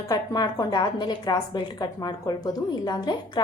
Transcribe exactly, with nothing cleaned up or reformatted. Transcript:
Cut ಮಾಡ್ಕೊಂಡಾದಮೇಲೆ cross belt cut ಮಾಡ್ಕೊಳ್ಬೋದು, ಇಲ್ಲಾಂದರೆ.